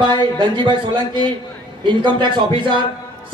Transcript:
Bhai Dhanjibhai Solanki, income tax officer.